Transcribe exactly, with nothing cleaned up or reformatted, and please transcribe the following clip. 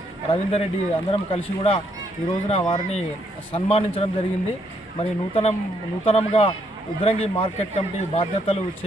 రవీందర్ రెడ్డి అందరం కలిసి కూడా ఈ రోజున వారిని సన్మానించడం జరిగింది. మరి నూతనం నూతనంగా రుద్రంగి మార్కెట్ కమిటీ బాధ్యతలు.